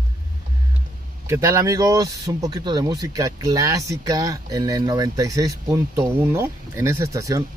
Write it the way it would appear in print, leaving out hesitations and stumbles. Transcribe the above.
¿Qué tal, amigos? Un poquito de música clásica en el 96.1, en esa estación.